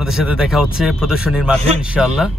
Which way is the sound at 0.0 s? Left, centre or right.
Centre.